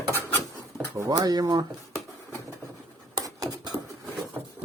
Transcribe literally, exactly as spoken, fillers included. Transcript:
Ховаємо.